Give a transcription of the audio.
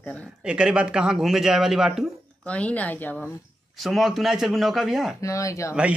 एकरे बाद कहाँ घूमे जाए वाली बाटू? कहीं ना जाब हम। सोमवार तू ना चलबू नौका बिहार? नहीं जाब। भाई।